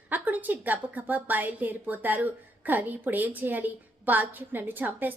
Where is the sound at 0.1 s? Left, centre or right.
Right.